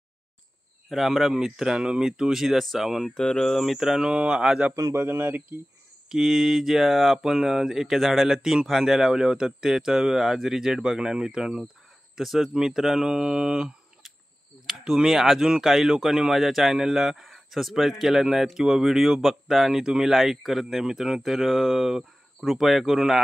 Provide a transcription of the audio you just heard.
राम राम मित्रांनो, मी तुळशीदास सावंत. तर मित्रांनो, आज आपण बघणार की ज्या आपण एका झाडाला 3 फांद्या लावल्या होत्या त्याचा आज रिझल्ट बघणार मित्रांनो. तसंच मित्रांनो, तुम्ही अजून काही लोकांनी माझ्या चॅनलला सबस्क्राईब केलं नाहीत किंवा व्हिडिओ बघता आणि तुम्ही लाईक करत नाही मित्रांनो, तर कृपया करून.